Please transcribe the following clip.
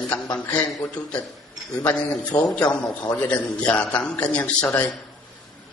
Tặng bằng khen của Chủ tịch Ủy ban nhân dân thành phố cho một hộ gia đình và 8 cá nhân sau đây.